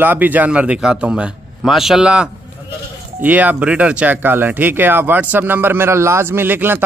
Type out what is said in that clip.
गुलाबी जानवर दिखाता हूँ मैं माशाल्लाह। ये आप ब्रीडर चेक कर लें, ठीक है। आप व्हाट्सअप नंबर मेरा लाजमी लिख लें।